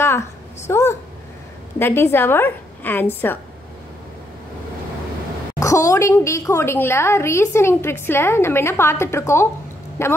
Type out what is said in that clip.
So that is our answer. Coding டீகோடிங்கில் reasoning ட்ரிக்ஸில் நம்ம என்ன பார்த்துட்ருக்கோம்? நம்ம